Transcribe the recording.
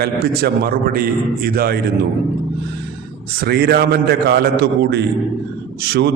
കൽപ്പിച്ച മറുപടി ഇതായിരുന്നു: ശ്രീരാമന്റെ കാലത്തുകൂടി.